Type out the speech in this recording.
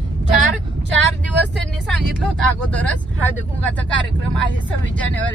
4 दिवस त्यांनी सांगितलं होतं अगोदरच, हळदी कुंकाचा कार्यक्रम आहे 26 जानेवारी.